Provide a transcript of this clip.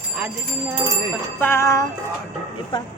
আর দেখে না পাপা।